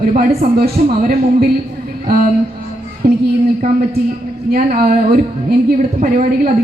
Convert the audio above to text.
ഒരുപാട് സന്തോഷം. അവരെ മുമ്പിൽ എനിക്ക് നിൽക്കാൻ പറ്റി. എനിക്ക് ഇവിടുത്തെ പരിപാടികൾ അധികം.